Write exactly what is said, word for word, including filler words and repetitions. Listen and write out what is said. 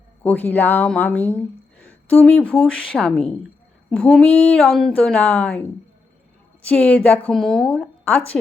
কহিলাম আমি, তুমি ভূস্বামী, ভূমির অন্ত নাই, চেয়ে দেখো মোর আছে।